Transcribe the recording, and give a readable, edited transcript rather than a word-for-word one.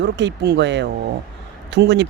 요렇게 이쁜 거예요. 둥근 잎.